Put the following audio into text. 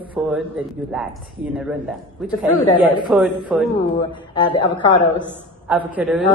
Food that you liked here in Rwanda? Which kind? The food I Yeah, liked. Food. Ooh, the avocados. Avocados.